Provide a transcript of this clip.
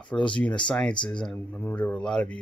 For those of you in the sciences, and I remember there were a lot of you.